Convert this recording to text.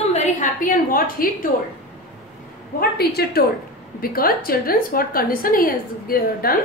Very happy and what he told, what teacher told, because children's what condition he has done.